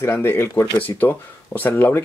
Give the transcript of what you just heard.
Grande el cuerpecito. O sea, la única